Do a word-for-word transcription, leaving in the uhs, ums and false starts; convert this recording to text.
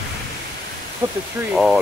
Clip the tree. Oh.